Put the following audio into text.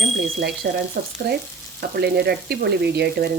Please like, share and subscribe. അപ്പോൾ ഇനി ഒരു അടിപൊളി വീഡിയോ ആയിട്ട് വരുന്ന.